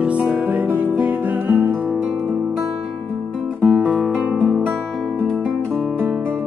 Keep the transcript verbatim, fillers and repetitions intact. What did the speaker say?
Io sarei liquida.